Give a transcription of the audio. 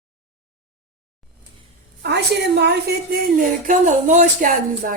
Ayşe'nin Marifetli Elleri kanalına hoş geldiniz.